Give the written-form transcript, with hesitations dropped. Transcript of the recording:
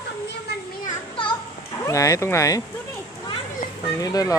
ตรงนี้มันมีน้ำตก ไหนตรงไหน ดูดิ ตรงนี้ด้วยเหรอ?